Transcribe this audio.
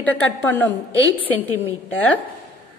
Cut பண்ணோம்? 8 centimeter.